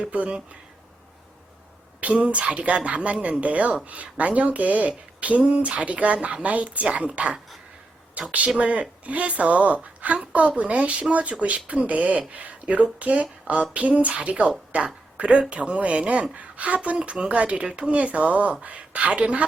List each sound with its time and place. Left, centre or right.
0.0 s speech: right
2.0 s speech: right